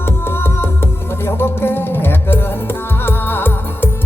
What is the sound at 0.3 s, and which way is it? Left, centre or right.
Music, left.